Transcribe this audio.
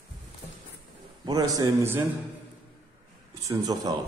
Burası evimizin üçüncü otağıdır.